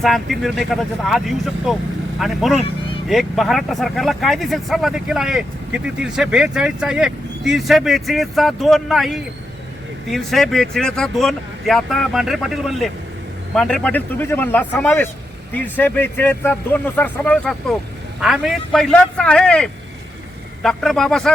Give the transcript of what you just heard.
अंतिम निर्णय कदाचित आज येऊ शकतो. आणि म्हणून एक महाराष्ट्र सरकारला कायदेशीर सल्ला देखील आहे की ती 342चा 1, 342चा 2 नाही, 342चा 2. ते आता मांढरे पाटील म्हणले, मांढरे पाटील तुम्ही जे म्हणला समावेश, 342चा 2 नुसार समावेश असतो. आम्ही पहिलंच आहे डॉक्टर बाबासाहेब.